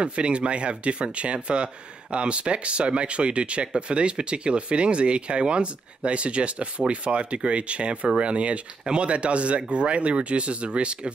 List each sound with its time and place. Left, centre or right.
0.0 s speech: right